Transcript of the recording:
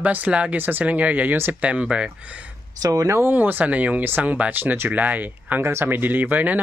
Lagi sa selling area yung September. So, naungusan na yung isang batch na July. Hanggang sa may deliver na.